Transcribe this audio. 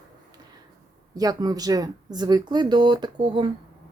Як ми вже звикли до такого.